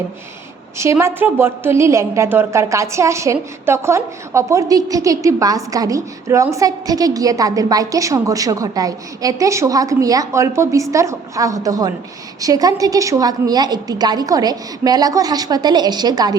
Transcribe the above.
সেমাত্র বটতলী ল্যাংটা দরকার কাছে আসেন, তখন অপর দিক থেকে একটি বাস গাড়ি রং সাইড থেকে গিয়ে তাদের বাইকে সংঘর্ষ ঘটায়। এতে সোহাগ মিয়া অল্প বিস্তর আহত হন। সেখান থেকে সোহাগ মিয়া একটি গাড়ি করে মেলাঘর হাসপাতালে এসে গাড়ি।